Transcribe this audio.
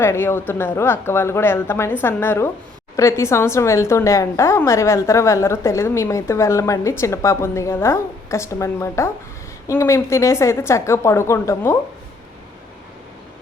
Ready అవుతున్నారు. అక్క వాళ్ళు కూడా వెళ్తామనేసి అన్నారు. ప్రతి సంవత్సరం వెళ్తుండే అంట. మరి వెళ్తారో వెళ్ళరో తెలియదు. మేమైతే వెళ్ళమండి, చిన్న పాప ఉంది కదా, కష్టం అనమాట. ఇంక మేము తినేసి అయితే చక్కగా పడుకుంటాము.